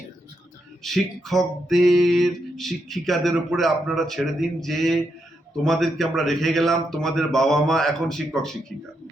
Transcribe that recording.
শিক্ষকদের শিক্ষিকাদের উপরে আপনারা ছেড়ে দিন যে তোমাদেরকে আমরা রেখে গেলাম, তোমাদের বাবা মা এখন শিক্ষক শিক্ষিকা।